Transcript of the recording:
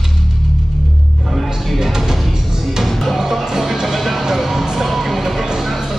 I'm asking you to have the decency. Start talking to Monaco, stop you when the girl snaps.